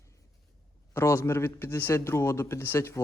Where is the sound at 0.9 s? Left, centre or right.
Left.